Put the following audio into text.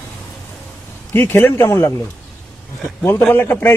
কি খেলেন, কেমন লাগলো বলতে পারলে একটা প্রাইজ।